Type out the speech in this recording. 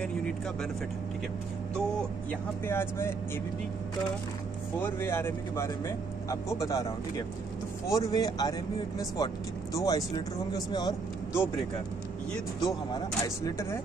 Unit का benefit है, ठीक है। तो यहाँ पे आज मैं ABB का 4-वे RMU के बारे में आपको बता रहा हूँ, ठीक है। तो 4-वे RMU it means what कि दो आइसोलेटर होंगे उसमें और दो ब्रेकर। ये दो हमारा आइसोलेटर है।